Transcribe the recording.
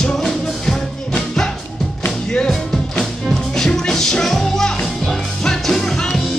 저녁하니 예. 기분이 좋아. 파티를.